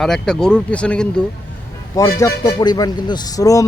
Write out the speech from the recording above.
আর একটা গরুর পিছনে কিন্তু পর্যাপ্ত পরিমাণ কিন্তু শ্রম।